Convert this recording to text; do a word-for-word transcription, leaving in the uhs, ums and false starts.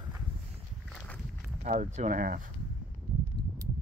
Out of the two and a half.